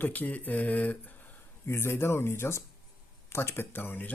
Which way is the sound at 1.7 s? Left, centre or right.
Left.